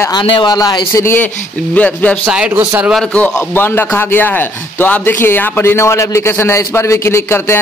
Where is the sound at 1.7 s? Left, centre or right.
Left.